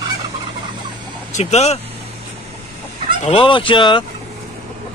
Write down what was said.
Çıktı. Tavuğa bak ya.